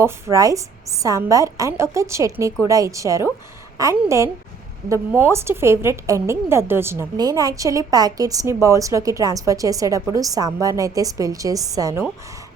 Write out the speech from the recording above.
Of rice, sambar and ఒక చట్నీ కూడా ఇచ్చారు. And then the most favourite ending, దద్దోజనం. నేను యాక్చువల్లీ ప్యాకెట్స్ని బౌల్స్లోకి ట్రాన్స్ఫర్ చేసేటప్పుడు సాంబార్ని అయితే స్పిల్ చేస్తాను.